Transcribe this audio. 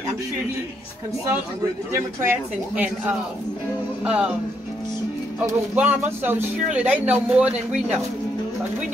I'm sure he consulted with the Democrats and Obama, so surely they know more than we know. 'Cause we